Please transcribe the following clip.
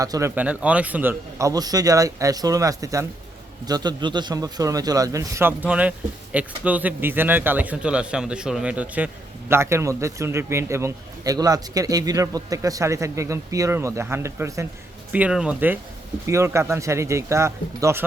আঁচলের প্যানেল অনেক সুন্দর। অবশ্যই যারা শোরুমে আসতে চান, যত দ্রুত সম্ভব শোরুমে চলে আসবেন। সব ধরনের exclusive designer collection চলে আসছে আমাদের শোরুমে। এটা হচ্ছে ব্ল্যাকের মধ্যে চুনরি প্রিন্ট এবং এগুলো আজকের এই ভিডিওর প্রত্যেকটা শাড়ি থাকবে একদম পিওরের মধ্যে, 100% পিওরের মধ্যে, পিওর কাতান শাড়ি, যেটা 10।